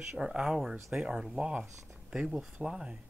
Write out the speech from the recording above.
Are ours. They are lost. They will fly.